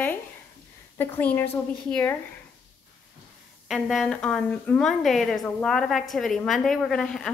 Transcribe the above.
The cleaners will be here. And then on Monday, there's a lot of activity. Monday, we're gonna